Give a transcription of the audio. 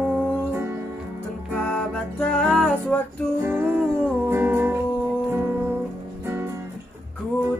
Tanpa batas waktu. Ku.